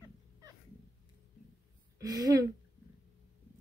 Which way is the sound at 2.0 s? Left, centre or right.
Centre.